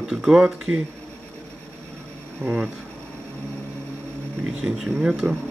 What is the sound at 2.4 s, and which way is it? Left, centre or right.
Speech, centre.